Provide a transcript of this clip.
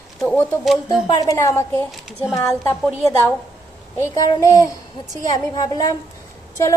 তো ও তো বলতেও পারবে না আমাকে যে মা আলতা পরিয়ে দাও। এই কারণে হচ্ছে কি আমি ভাবলাম চলো।